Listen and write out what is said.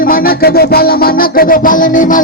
மணக்குது பல மணக்குது பழனி.